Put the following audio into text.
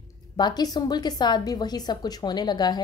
बाकी सुंबुल के साथ भी वही सब कुछ होने लगा है।